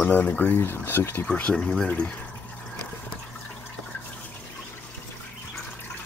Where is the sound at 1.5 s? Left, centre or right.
Centre.